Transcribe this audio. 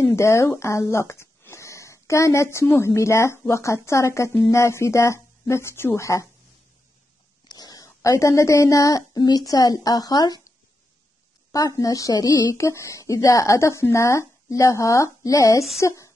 Window unlocked. كانت مهملة وقد تركت النافذة مفتوحة. أيضا لدينا مثال آخر، partner شريك، إذا أضفنا لها less.